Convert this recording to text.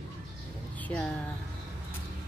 Ayan siya.